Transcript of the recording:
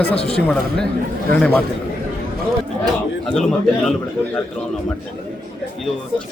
ಸೃಷ್ಟಿ ಮಾಡೋದ್ರಲ್ಲಿ ಎರಡನೇ ಮಾತಿಲ್ಲ. ಹಗಲು ಮತ್ತು ಹೊನಲು ಬೆಳಕಿನ ಕಾರ್ಯಕ್ರಮವನ್ನು ನಾವು ಮಾಡ್ತಾ ಇದ್ದೀವಿ. ಇದು.